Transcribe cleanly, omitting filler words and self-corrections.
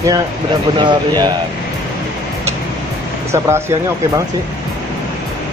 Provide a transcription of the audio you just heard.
Ya, benar-benar ya. Resep rahasianya oke banget sih.